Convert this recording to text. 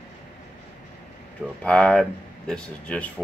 To a pied. This is just for